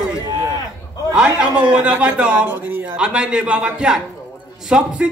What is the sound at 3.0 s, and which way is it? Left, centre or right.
A man's voice, centre.